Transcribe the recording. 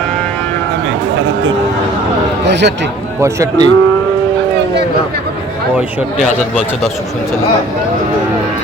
65। 65। 65,000 বলছে দর্শক, শুনছিলেন।